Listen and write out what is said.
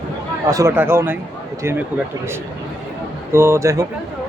আসলে টাকাও নাই এটিএমে খুব একটা বেশি। তো যাই হোক।